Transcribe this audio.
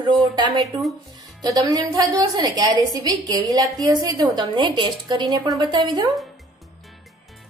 Row ટામેટું. તો તમને એમ થતું હશે ને કે આ રેસીપી કેવી લાગતી હશે, તો હું તમને ટેસ્ટ કરીને પણ બતાવી દઉં.